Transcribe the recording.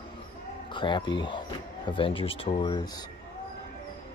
Crappy Avengers toys.